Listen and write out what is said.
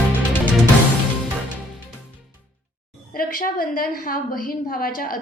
रक्षाबंधन हा बहीण भावाच्या.